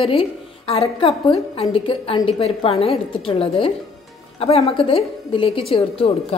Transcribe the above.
ഒരു അരക്കപ്പ് അണ്ടിപ്പരിപ്പാണ് എടുത്തിട്ടുള്ളത്. അപ്പോൾ നമുക്കിത് ഇതിലേക്ക് ചേർത്ത് കൊടുക്കാം.